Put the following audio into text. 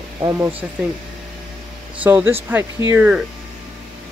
Almost, I think. So this pipe here,